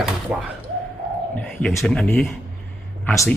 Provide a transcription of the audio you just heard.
ญ่กว่า อย่างเช่นอันนี้ RCA